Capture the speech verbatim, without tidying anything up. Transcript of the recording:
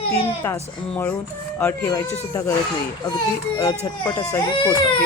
तीन तास मळून ठेवायची सुद्धा गरज नाही, अगदी झटपट असं हे होतं.